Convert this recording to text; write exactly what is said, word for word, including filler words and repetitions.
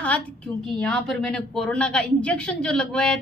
हाथ, क्योंकि यहाँ पर मैंने कोरोना का इंजेक्शन जो लगवाया।